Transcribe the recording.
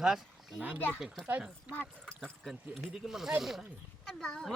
घास। नाम भी चक्कन की, हिदी के मन।